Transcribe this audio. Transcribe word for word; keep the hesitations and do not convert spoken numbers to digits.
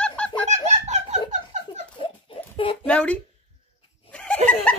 मैं उड़ी।